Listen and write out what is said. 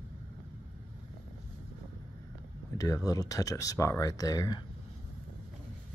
We do have a little touch-up spot right there.